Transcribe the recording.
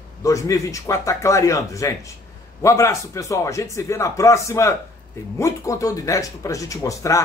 2024 tá clareando, gente. Um abraço, pessoal. A gente se vê na próxima. Tem muito conteúdo inédito pra gente mostrar.